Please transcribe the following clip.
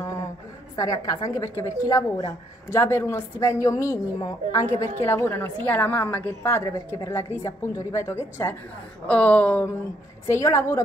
Stare a casa, anche perché per chi lavora già per uno stipendio minimo, anche perché lavorano sia la mamma che il padre, perché per la crisi appunto ripeto che c'è, se io lavoro.